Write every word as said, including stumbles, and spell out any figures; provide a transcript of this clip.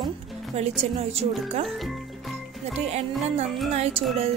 വെളിച്ചെണ്ണ ഒഴിച്ചു കൊടുക്കുക. എന്നിട്ട് എണ്ണ നന്നായി ചൂടായതിനു.